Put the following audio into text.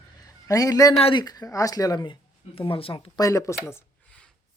आणि हे लय नादिक असलेला मी तुम्हाला सांगतो पहिल्यापासूनच.